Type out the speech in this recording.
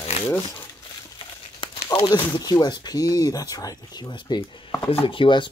Is. Oh, this is the QSP. That's right, the QSP. This is the QSP.